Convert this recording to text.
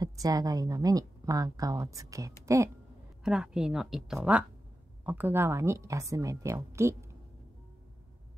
立ち上がりの目にマーカーをつけて、フラッフィーの糸は奥側に休めておき、